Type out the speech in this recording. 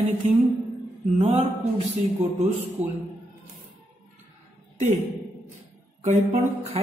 Anything nor could she go to school. તે કંઈ પણ ખાઈ.